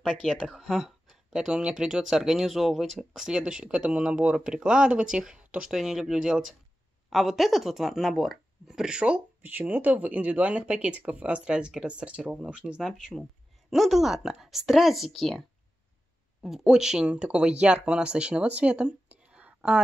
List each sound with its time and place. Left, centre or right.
0.0 s speech: centre
2.4 s speech: centre
3.2 s speech: centre
9.4 s speech: right
13.7 s speech: centre
16.4 s speech: centre; by 19.8 s right